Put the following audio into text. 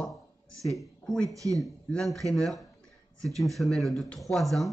C'est Couetil l'entraîneur. C'est une femelle de 3 ans.